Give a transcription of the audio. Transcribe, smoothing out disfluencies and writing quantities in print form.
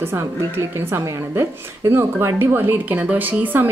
വീട്ടിലിരിക്കുന്ന സമയമാണിത്. ഇത് നോക്ക്, വടി പോലെ ഇരിക്കണത്. പക്ഷേ ഈ സമയത്ത്.